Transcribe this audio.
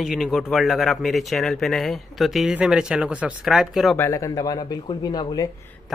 यूनिगोट world. अगर आप मेरे चैनल पे नए हैं तो तेज़ी से मेरे चैनल को सब्सक्राइब करो और बेल आइकन दबाना बिल्कुल भी ना भूलें।